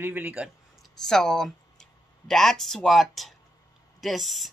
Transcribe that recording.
Really, really good. So that's what this